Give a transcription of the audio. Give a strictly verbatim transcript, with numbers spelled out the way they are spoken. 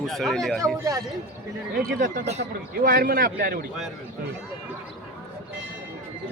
उसळलेली आहे. वायरमन आपल्या.